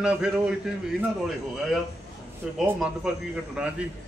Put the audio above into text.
فیر اوہ ایتھے ایہناں دوالے ہو گیا آ تے بہت مندبھاگی گھٹنا جی۔